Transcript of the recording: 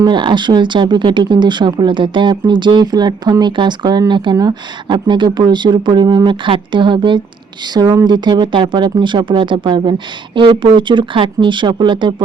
আসল চাবিকাঠি কিন্তু সফলতা। তাই আপনি যেই প্ল্যাটফর্মে কাজ করেন না কেন, আপনাকে প্রচুর পরিমাণে খাটতে হবে, শ্রম দিতে হবে, তারপর আপনি সফলতা পাবেন। এই প্রচুর খাটনি সফলতার।